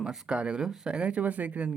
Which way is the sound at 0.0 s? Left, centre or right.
Centre.